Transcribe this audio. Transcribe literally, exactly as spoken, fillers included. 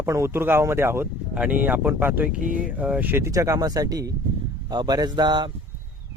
आपण ओतूर गावामध्ये आहोत आणि आपण पाहतोय की अ, शेतीच्या कामासाठी अ, बऱ्याचदा.